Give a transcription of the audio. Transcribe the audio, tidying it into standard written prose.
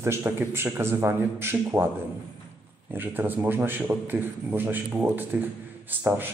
Też takie przekazywanie przykładem, nie? Że teraz można się było od tych starszych.